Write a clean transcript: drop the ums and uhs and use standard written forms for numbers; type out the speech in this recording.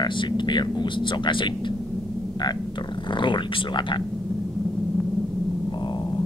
Seit wir ausgezogen sind. Ein trauriges Schauen.